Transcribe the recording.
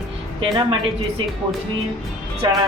તેના માટે જોઈશે કોથમીર, ચણા.